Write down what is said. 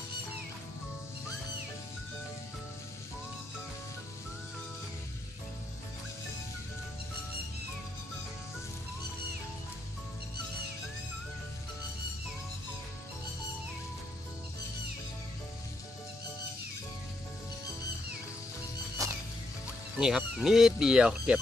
นี่ครับนิดเดียวเก็บ